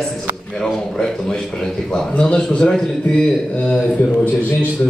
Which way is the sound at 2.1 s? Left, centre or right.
Left.